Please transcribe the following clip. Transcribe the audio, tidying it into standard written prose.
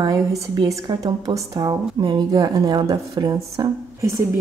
Eu recebi esse cartão postal, minha amiga Anel da França. Recebi